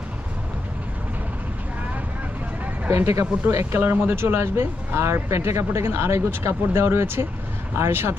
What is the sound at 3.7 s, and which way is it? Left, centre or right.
Speech, right.